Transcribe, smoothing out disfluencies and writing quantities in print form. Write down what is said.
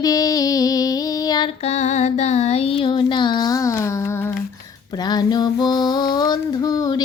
রে আর কাদাইও না, প্রাণবন্ধু।